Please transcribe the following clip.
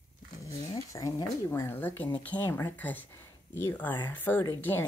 Yes, I know you want to look in the camera because you are photogenic.